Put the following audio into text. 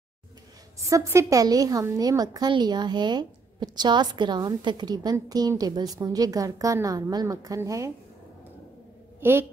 सबसे पहले हमने मक्खन लिया है 50 ग्राम, तकरीबन 3 टेबलस्पून। ये घर का नॉर्मल मक्खन है। एक